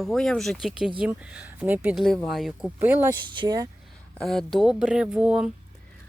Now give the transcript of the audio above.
Чого я вже тільки їм не підливаю. Купила ще добриво.